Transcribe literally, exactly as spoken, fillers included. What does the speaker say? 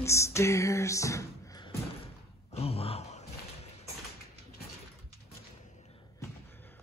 Stairs. Oh, wow.